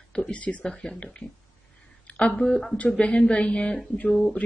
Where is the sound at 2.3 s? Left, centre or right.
Centre.